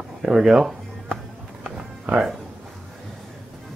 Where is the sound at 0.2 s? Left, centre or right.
Centre.